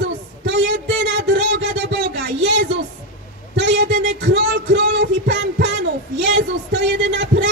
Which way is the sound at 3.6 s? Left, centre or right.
Right.